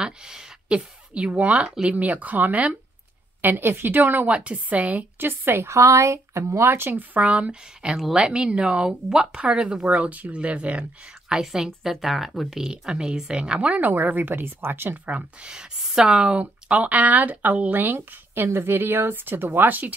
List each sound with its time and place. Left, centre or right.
0.0 s speech: centre
3.4 s a woman's voice: right
7.9 s speech: centre; by 15.0 s right
15.0 s a woman's voice: right